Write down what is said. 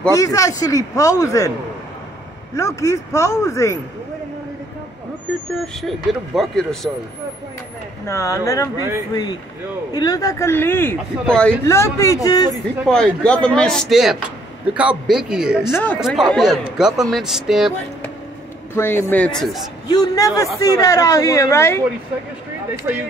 He's actually posing. Look, he's posing. Look at that shit. Get a bucket or something. Nah, let him be free. He looks like a leaf. Look, Peaches. He probably government stamped. Look how big he is. Look, that's probably a government stamped praying mantis. You never see that out here, right? 42nd Street. They say you.